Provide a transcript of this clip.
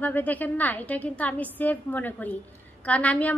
ভাবে দেখেন না, এটা কিন্তু আমি সেফ মনে করি, কারণ আমি।